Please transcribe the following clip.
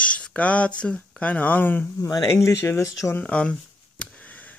Skaze, keine Ahnung, mein Englisch, ihr wisst schon.